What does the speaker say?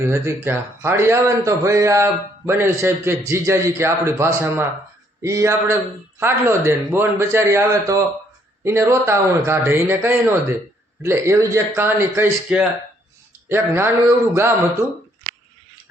હતી કે હાડી આવે ને તો ભાઈ આ બને સાહેબ કે જીજાજી કે આપણી ભાષામાં એ આપણે હાડલો દે ને બોન બચારી આવે તો એને રોતા હોય કાઢે, એને કંઈ ન દે. એટલે એવી જ એક કહાની કહીશ કે એક નાનું એવડું ગામ હતું.